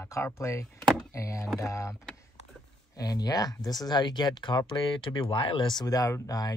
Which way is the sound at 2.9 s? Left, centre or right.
Left.